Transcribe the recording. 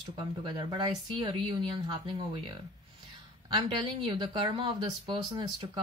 To come together, but I see a reunion happening over here. I'm telling you, the karma of this person is to come.